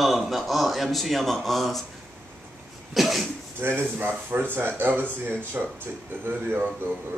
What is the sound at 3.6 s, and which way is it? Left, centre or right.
Speech, right.